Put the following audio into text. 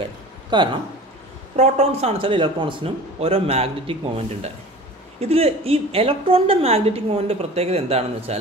കാരണം പ്രോട്ടോൺസ് ആണെന്ന് വെച്ചാൽ ഇലക്ട്രോൺസിനും ഓരോ മാഗ്നറ്റിക് മൊമെന്റ് ഉണ്ട്. ഇതിൽ ഈ ഇലക്ട്രോണിന്റെ മാഗ്നറ്റിക് മൊമെൻറ്റിന്റെ പ്രത്യേകത എന്താണെന്ന് വെച്ചാൽ